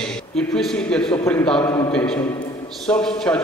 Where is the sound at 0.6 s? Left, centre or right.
Centre.